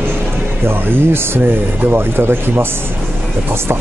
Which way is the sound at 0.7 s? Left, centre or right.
Right.